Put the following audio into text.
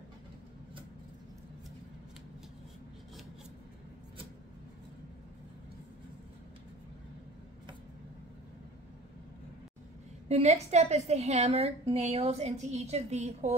The next step is to hammer nails into each of the holes.